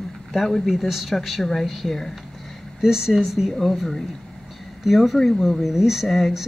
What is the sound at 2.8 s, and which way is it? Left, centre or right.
Speech, centre.